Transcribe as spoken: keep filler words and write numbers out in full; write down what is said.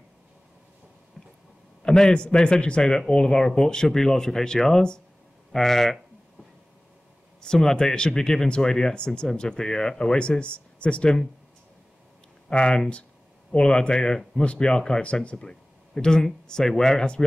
And they, they essentially say that all of our reports should be lodged with H E Rs. Uh, some of that data should be given to A D S in terms of the uh, OASIS system, and all of that data must be archived sensibly. It doesn't say where it has to be